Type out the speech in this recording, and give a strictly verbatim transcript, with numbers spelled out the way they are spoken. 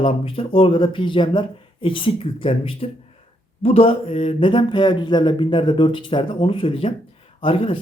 Alınmıştır. Orga'da P G M'ler eksik yüklenmiştir. Bu da e, neden P yedi yüzlerle binlerde dört x'lerde onu söyleyeceğim. Arkadaşlar.